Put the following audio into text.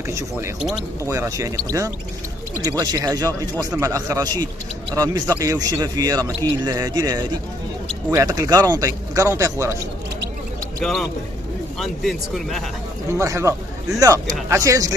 كتشوفوا الاخوان طويرات يعني قدام، واللي بغى شي حاجة يتواصل مع الأخ رشيد، راه المصداقية والشفافيه راه ما كاين لا هادي لا هادي، ويعطيك ال garantie. ال garantie أخويا رشيد. garantie غندي نسكن معاه. مرحبا. لا عرفتي علاش؟